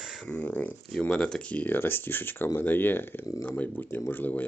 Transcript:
І в мене такі растішечка в мене є на майбутнє, можливо, я.